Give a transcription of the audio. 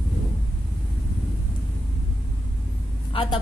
Atau.